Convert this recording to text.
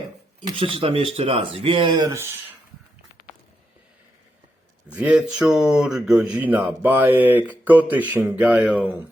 I przeczytam jeszcze raz wiersz. Wieczór, godzina bajek, koty sięgają.